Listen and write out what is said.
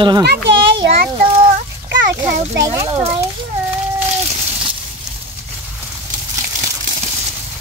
Cái gì vậy tôi? Có thử về đó thôi.